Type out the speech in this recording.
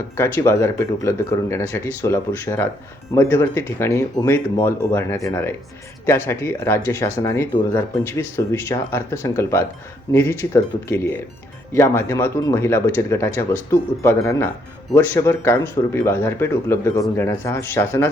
हक्काची बाजारपेठ उपलब्ध करून देण्यासाठी सोलापूर शहरात मध्यवर्ती ठिकाणी उमेद मॉल उभारण्यात येणार आहे. त्यासाठी राज्य शासनाने 2025-26च्या अर्थसंकल्पात निधीची तरतूद केली आहे. या माध्यमातून महिला बचत गटाच्या वस्तू उत्पादनांना वर्षभर कायमस्वरूपी बाजारपेठ उपलब्ध करून देण्याचा शासनाचा.